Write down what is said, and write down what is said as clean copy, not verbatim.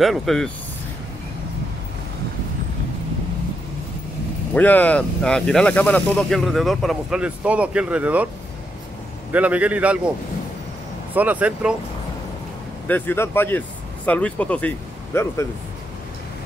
Vean ustedes. Voy a girar la cámara todo aquí alrededor para mostrarles todo aquí alrededor de la Miguel Hidalgo, zona centro de Ciudad Valles, San Luis Potosí. Vean ustedes.